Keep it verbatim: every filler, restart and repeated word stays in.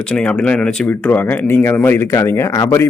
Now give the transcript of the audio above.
பிரச்சனை அப்படின்லாம் நினச்சி விட்டுருவாங்க. நீங்கள் அந்த மாதிரி இருக்காதீங்க. அபரி.